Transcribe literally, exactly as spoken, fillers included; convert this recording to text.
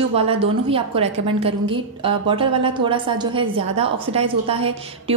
वाला दोनों ही आपको रेकमेंड करूँगी। बॉटल वाला थोड़ा सा जो है ज़्यादा ऑक्सीडाइज होता है, ट्यूब।